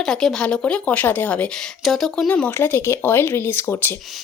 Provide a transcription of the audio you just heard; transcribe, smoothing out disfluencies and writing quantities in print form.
মশলাটাকে ভালো করে কষাতে হবে যতক্ষণ না মশলা থেকে অয়েল রিলিজ করছে।